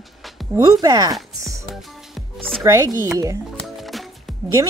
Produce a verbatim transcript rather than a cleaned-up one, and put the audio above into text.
Woobat, Scraggy, Gimme.